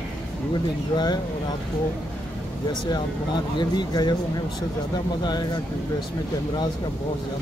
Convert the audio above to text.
You will enjoy और आपको जैसे आप वहाँ रियली गए हुए हैं उससे ज़्यादा मज़ा आएगा, क्योंकि इसमें कैमराज का बहुत ज़्यादा।